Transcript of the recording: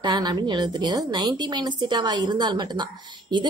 Tan அப்படின்னு எழுத தெரியும். அதாவது 90 மைனஸ் தீட்டாவா இருந்தால் மட்டும்தான். இது.